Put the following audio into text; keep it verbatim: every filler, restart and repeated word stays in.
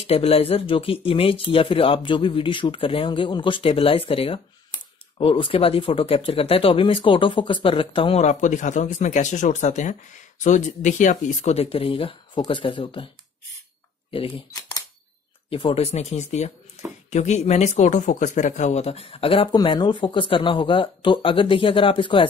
Stabiliser, जो कि image या फिर आप जो भी वीडियो शूट कर रहे होंगे उनको स्टेबलाइज करेगा और उसके बाद ये फोटो कैप्चर करता है। तो अभी मैं इसको ऑटो फोकस पर रखता हूँ और आपको दिखाता हूँ कि इसमें कैसे शॉट्स आते हैं। सो देखिए, आप इसको देखते रहिएगा फोकस कैसे होता है। ये देखिए, ये फोटो इसने खींच दिया क्योंकि मैंने इसको ऑटो फोकस पे रखा हुआ था। अगर आपको मैनुअल फोकस करना होगा तो अगर देखिए, अगर आप इसको